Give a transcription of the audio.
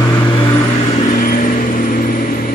(no speech)